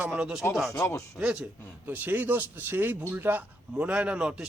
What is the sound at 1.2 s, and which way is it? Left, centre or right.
Speech, centre.